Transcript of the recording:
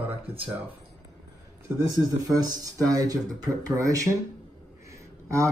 Product itself. So this is the first stage of the preparation.